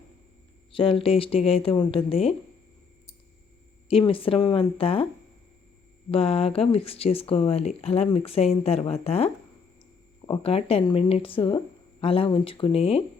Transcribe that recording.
చాలా టేస్టీగా అయితే ఉంటుంది. ఈ మిశ్రమం అంతా బాగా మిక్స్ చేసుకోవాలి. అలా మిక్స్ అయిన తర్వాత ఒక 10 మినిట్స్ అలా ఉంచుకుని.